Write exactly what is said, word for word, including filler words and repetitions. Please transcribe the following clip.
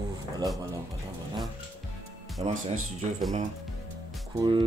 Voilà, voilà, voilà, voilà. Vraiment, c'est un studio vraiment cool.